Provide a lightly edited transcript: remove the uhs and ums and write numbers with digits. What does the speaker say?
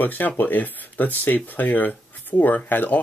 For example, if, let's say, player 4 had